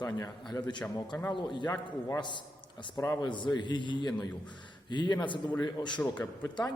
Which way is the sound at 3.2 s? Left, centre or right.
Left.